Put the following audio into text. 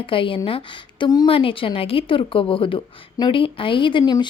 ಕಾಯಿಯನ್ನು ತುಂಬಾ ಚೆನ್ನಾಗಿ ತುರ್ಕೋಬಹುದು. ನೋಡಿ, 5 ನಿಮಿಷ.